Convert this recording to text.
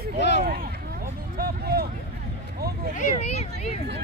Over the top, Will. Over. Here.